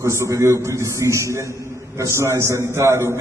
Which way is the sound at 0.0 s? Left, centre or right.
Right.